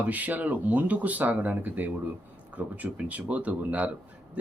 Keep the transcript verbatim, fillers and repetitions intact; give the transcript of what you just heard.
విషయాలలో ముందుకు సాగడానికి దేవుడు కృప చూపించబోతూ ఉన్నారు.